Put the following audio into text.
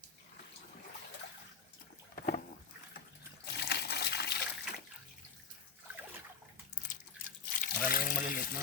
Marami yung maliliit na.